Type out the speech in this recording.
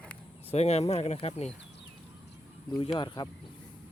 สวยงามมากนะครับนี่ ดูยอดครับ